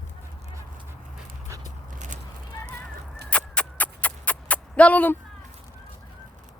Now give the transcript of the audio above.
Gel oğlum.